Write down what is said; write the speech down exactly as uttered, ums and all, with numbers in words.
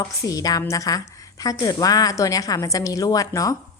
สีดำนะคะ ถ้าเกิดว่าตัวเนี้ยค่ะมันจะมีลวดเนาะ